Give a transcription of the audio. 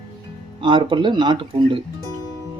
6 பல்லு நாட்டு பூண்டு.